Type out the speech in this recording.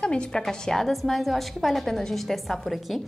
Para cacheadas, mas eu acho que vale a pena a gente testar por aqui.